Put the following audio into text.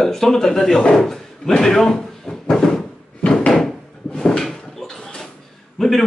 Что мы тогда делаем? Мы берем